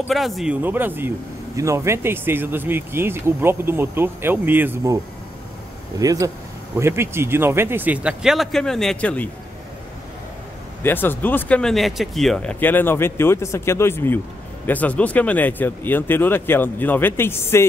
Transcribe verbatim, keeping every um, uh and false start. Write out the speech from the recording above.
Brasil, no Brasil, de noventa e seis a dois mil e quinze, o bloco do motor é o mesmo. Beleza? Vou repetir, de noventa e seis, daquela caminhonete ali. Dessas duas caminhonetes aqui, ó. Aquela é noventa e oito, essa aqui é dois mil. Dessas duas caminhonetes, e anterior àquela, de noventa e seis.